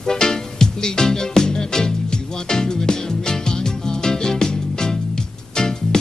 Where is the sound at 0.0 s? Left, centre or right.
Centre.